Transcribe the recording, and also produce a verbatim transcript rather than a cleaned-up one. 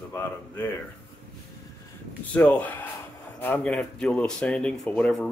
The bottom there. So I'm gonna have to do a little sanding for whatever